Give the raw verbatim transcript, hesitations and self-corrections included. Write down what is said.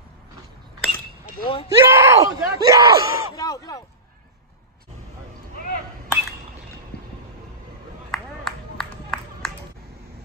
Yeah! Yeah! Get out, get out.